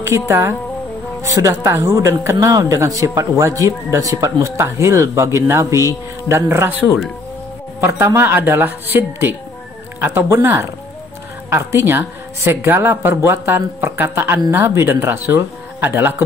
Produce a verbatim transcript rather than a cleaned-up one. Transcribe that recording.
Kita sudah tahu dan kenal dengan sifat wajib dan sifat mustahil bagi Nabi dan Rasul. Pertama adalah siddiq atau benar. Artinya segala perbuatan perkataan Nabi dan Rasul adalah kebenaran.